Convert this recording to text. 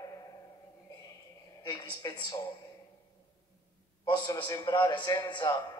Degli spezzoni. Possono sembrare senza